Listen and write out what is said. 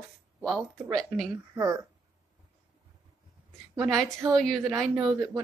while threatening her. When I tell you that I know that what